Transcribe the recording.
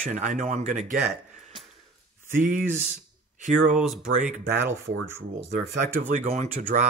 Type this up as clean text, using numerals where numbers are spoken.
I know I'm going to get. These heroes break Battleforge rules. They're effectively going to drop